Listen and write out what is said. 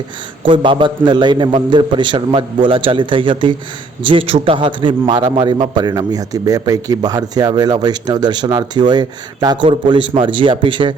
કોઈ બાબતને લઈને મંદિર પરિસરમાં જ બોલાચાલી થઈ હતી, જે છૂટા હાથની મારામારીમાં પરિણમી હતી. બે પૈકી બહારથી આવેલા વૈષ્ણવ દર્શનાર્થીઓએ ડાકોર પોલીસમાં અરજી આપી છે.